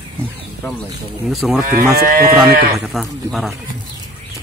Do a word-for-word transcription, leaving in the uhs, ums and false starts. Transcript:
Hingke chwng oro tin mas okra ani tongphaikha ta bara.